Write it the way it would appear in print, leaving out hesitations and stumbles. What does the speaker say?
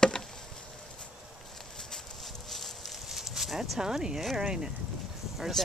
That's honey there, ain't it? Or is